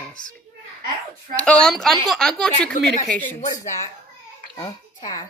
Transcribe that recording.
I don't trust. Oh, I'm going to communications. What is that? Huh? Task.